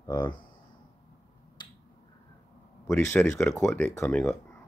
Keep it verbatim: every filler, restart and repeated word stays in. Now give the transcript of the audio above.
Uh, but he said he's got a court date coming up.